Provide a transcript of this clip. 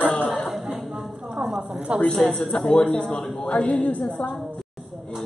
Appreciate your time. Gordon is going to go ahead. Are you using slides?